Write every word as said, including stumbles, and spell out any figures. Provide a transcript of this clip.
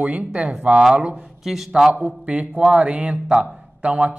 Intervalo que está o P quarenta. Então, aqui